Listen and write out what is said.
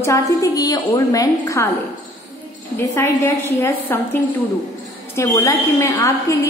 चाहती थी कि ये ओल्ड मैन खा ले। Decide that she has something to do. उसने बोला कि मैं आपके लिए